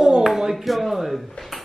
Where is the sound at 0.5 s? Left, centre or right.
Centre.